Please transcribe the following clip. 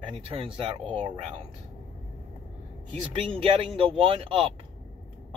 And he turns that all around. He's been getting the one up.